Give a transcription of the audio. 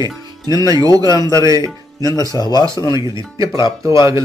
ನಿನ್ನ ಯೋಗ ಅಂದರೆ ನಿನ್ನ ಸಹವಾಸ ನನಗೆ ನಿತ್ಯ ಪ್ರಾಪ್ತವಾಗಲಿ.